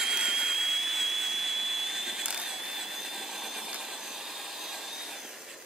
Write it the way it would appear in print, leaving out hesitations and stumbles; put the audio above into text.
(no speech)